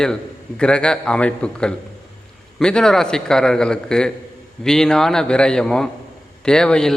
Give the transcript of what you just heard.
கிரக அமைப்புகள். மிதுன ராசிக்காரர்களுக்கு வீணான விரயமும் தேவையில்லாத.